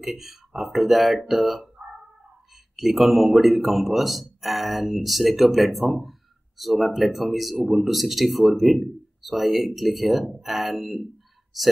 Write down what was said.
Okay, after that click on MongoDB Compass and select your platform. So my platform is Ubuntu 64-bit. So I click here and